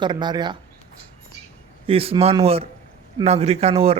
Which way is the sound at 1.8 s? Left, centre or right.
Right.